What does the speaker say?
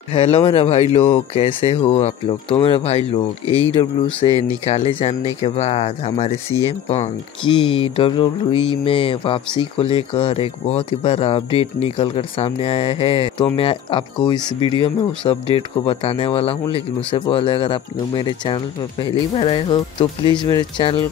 Hello मेरे भाई लोग, कैसे हो आप लोग। तो मेरे भाई लोग, AEW से निकाले जाने के बाद हमारे CM Punk की WWE में वापसी को लेकर एक बहुत ही बड़ा अपडेट निकल कर सामने आया है। तो मैं आपको इस वीडियो में उस अपडेट को बताने वाला हूं, लेकिन उससे पहले अगर आप लोग मेरे चैनल पर पहली बार आए हो तो प्लीज़ मेरे चैनल।